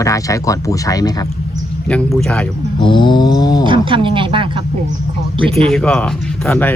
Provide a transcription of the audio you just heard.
ดาใช้ก่อนปู่ใช้ไหมครับ ยังบูชาอยู่ โอ้ ทำยังไงบ้างครับปู่ขอ วิธีก็ถ้าได้